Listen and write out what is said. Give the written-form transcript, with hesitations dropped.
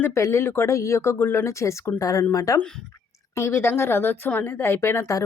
పెళ్ళిళ్ళు కూడా ఈ యొక్క గుళ్ళోనే చేసుకుంటారనమాట. ఈ విధంగా రథోత్సవం అనేది అయిపోయిన తర్వాత.